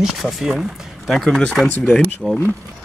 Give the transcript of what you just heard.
Nicht verfehlen. Dann können wir das Ganze wieder hinschrauben.